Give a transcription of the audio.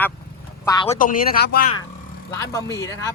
ฝากไว้ตรงนี้นะครับว่าร้านบะหมี่นะครับ